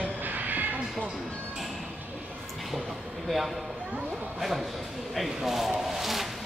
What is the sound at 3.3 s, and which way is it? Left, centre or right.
Speech, centre.